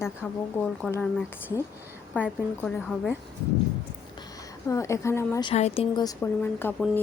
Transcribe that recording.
দেখাবো গোল কলার maxi, piping করে হবে। এখানে আমার 3.5 গজ পরিমাণ কাপড় নিয়ে।